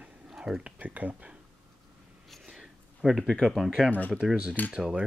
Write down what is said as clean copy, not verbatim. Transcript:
Hard to pick up. Hard to pick up on camera, but there is a detail there.